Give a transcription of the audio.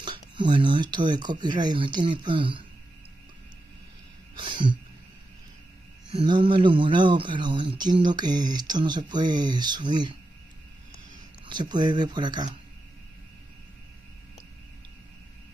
Bueno, esto de copyright me tiene pan. No malhumorado, pero entiendo que esto no se puede subir. No se puede ver por acá.